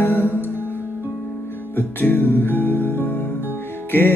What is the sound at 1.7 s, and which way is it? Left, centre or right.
Music, left.